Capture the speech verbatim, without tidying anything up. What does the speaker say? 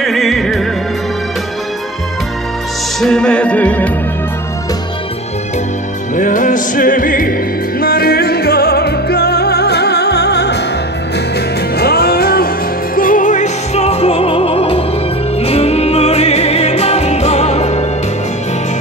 이름 가슴에 두면 내 한숨이 나는 걸까? 안고 있어도 눈물이 난다.